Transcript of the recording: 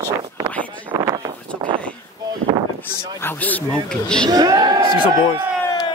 I had zero today, but it's okay. I was smoking shit. See you, boys.